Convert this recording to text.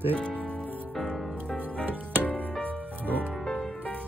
5。